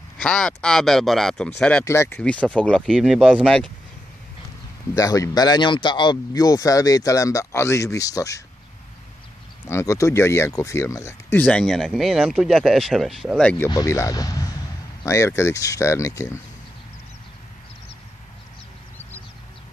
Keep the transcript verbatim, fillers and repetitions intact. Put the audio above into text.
Hát, Ábel barátom, szeretlek, vissza foglak hívni, bazd meg. De hogy belenyomta a jó felvételembe, az is biztos. Amikor tudja, hogy ilyenkor filmezek. Üzenjenek, miért nem tudják a es em es? A legjobb a világon. Na, érkezik Sternikém.